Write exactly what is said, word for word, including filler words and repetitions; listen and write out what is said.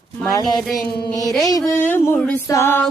மனதின் நிறைவு முழுசா.